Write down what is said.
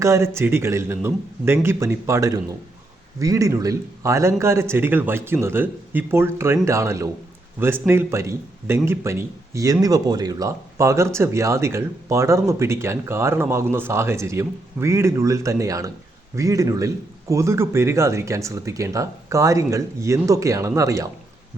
അലങ്കാര ചെടികളിൽ നിന്നും ഡെങ്കിപ്പനി പടരുന്നു. വീടിനുള്ളിൽ അലങ്കാര ചെടികൾ വയ്ക്കുന്നത് ഇപ്പോൾ ട്രെൻഡാണല്ലോ. വെസ്റ്റ് നൈൽ പനി, ഡെങ്കിപ്പനി എന്നിവ പോലെയുള്ള പകർച്ചവ്യാധികൾ പടർന്നു പിടിക്കാൻ കാരണമാകുന്ന സാഹചര്യം വീടിനുള്ളിൽ തന്നെയാണ്. വീടിനുള്ളിൽ കൊതുക് പെരുകാതിരിക്കാൻ ശ്രദ്ധിക്കേണ്ട കാര്യങ്ങൾ എന്തൊക്കെയാണെന്നറിയാം.